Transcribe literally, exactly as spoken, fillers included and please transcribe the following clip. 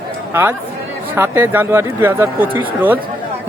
আজ সাতই জানুয়ারি দুই হাজার পঁচিশ রোজ।